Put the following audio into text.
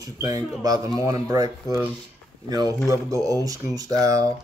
You think about the morning breakfast, you know, whoever go old school style.